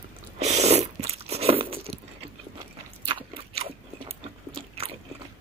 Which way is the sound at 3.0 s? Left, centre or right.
Right.